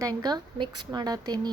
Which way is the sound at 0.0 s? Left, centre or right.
Centre.